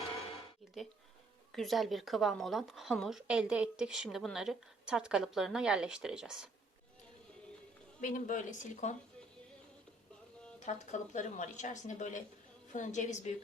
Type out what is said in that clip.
Güzel bir kıvam olan hamur elde ettik. Şimdi bunları tart kalıplarına yerleştireceğiz. Benim böyle silikon tart kalıplarım var. İçerisine böyle fırın ceviz büyük.